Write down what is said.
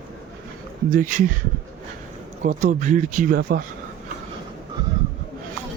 দেখি কত ভিড়, কি ব্যাপার।